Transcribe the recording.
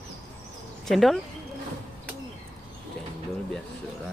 Cendol? Cendol biasa lah.